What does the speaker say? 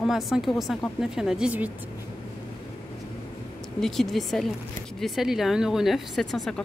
À 5,59 €, il y en a 18. Liquide vaisselle. Liquide vaisselle, il est à 1,09 €, 750.